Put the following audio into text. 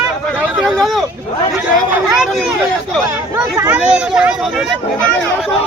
అవసరం లేదు. నీకు ఏం అవసరం లేదు, నీ ఊళ్ళో చేసుకో. నీ గుళ్ళో చేసుకో.